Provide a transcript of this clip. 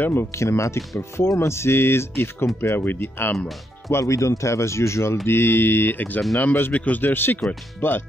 Terms of kinematic performances if compared with the AMRAAMs. Well, we don't have as usual the exact numbers because they're secret, but